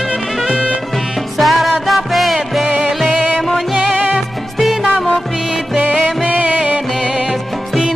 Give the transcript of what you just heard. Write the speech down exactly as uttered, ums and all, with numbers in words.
Σαράντα πέντε λεμονιές στην άμμο φυτεμένες, στην